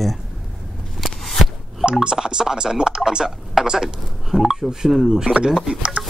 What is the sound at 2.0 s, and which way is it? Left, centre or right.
Speech, centre.